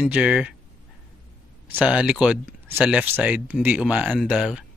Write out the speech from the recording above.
Sa likod, sa left side, hindi umaandar.